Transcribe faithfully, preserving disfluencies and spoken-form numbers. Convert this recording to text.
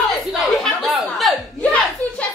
No, you have no, no, you have two chests.